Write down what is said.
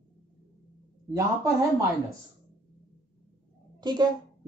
यहां पर है माइनस, ठीक है।